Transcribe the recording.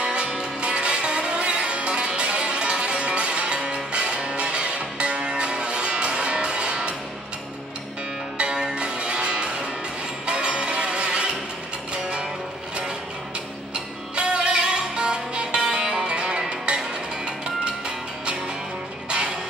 (no speech)